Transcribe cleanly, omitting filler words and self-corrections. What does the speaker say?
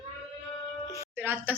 Atas.